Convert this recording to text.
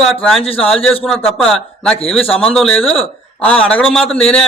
ఆ transaction all చేసుకున్నారు తప్ప నాకేమీ సంబంధం లేదు. ఆ అడగడం మాత్రం నేనే.